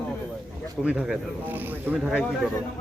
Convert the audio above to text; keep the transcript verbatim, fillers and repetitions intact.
তুমি ঢাকায় থাকো। তুমি ঢাকায় কি করো?